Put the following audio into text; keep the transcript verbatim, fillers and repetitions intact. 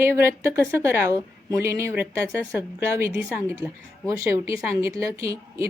हे व्रत कसं करावं? मुलीने व्रताचा सगळा विधी सांगितला व शेवटी सांगितलं की.